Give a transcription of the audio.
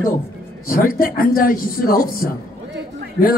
절대 앉아 있을 수가 없어.